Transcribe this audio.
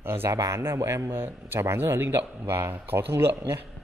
Giá bán bọn em chào bán rất là linh động và có thương lượng nhé.